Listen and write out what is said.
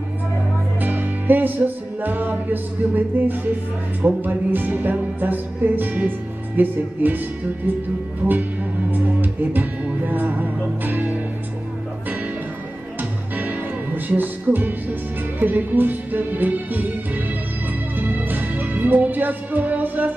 Esos labios que humedeces con malicia tantas veces y ese gesto de tu boca enamora. Muchas cosas que me gustan de ti, muchas cosas.